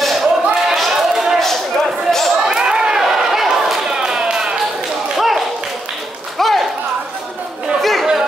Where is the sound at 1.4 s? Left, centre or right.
Centre.